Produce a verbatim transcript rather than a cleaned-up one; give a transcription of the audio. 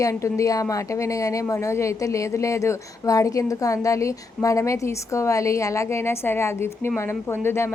అంటుంది. ఆ మాట వినగానే మనోజ్ అయితే లేదు లేదు, వాడికి ఎందుకు అందాలి, మనమే తీసుకోవాలి, ఎలాగైనా సరే ఆ గిఫ్ట్ని మనం పొందుదాం.